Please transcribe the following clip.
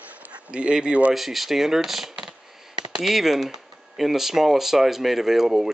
The ABYC standards, even in the smallest size made available,